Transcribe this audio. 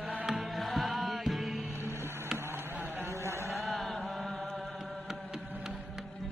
Lagi.